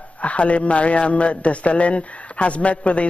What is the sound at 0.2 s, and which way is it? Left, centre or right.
A man's voice, left.